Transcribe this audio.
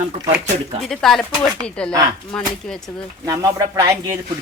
നമുക്ക് പറിച്ചെടുക്കാം. ഇതിന്റെ തലപ്പ് വെട്ടിയിട്ടല്ലേ മണ്ണിക്ക് വെച്ചത്? നമ്മ ഇവിടെ പ്ലാൻ ചെയ്ത്.